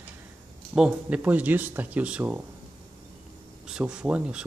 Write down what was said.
Bom, depois disso está aqui o seu fone, o seu